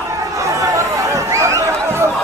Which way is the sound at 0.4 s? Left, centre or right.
Right.